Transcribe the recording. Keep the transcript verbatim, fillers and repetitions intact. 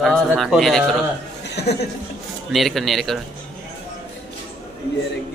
सामान नेड़े करो, नेड़े करो, नेड़े करो।